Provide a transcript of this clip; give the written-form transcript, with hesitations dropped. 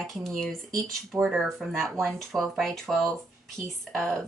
I can use each border from that one 12 by 12 piece of